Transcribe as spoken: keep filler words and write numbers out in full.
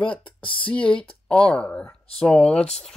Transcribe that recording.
C eight R. So that's